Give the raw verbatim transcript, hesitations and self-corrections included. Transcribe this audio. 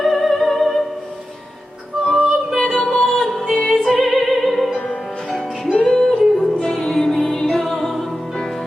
꿈에도 못 잊을 그리운 님이여.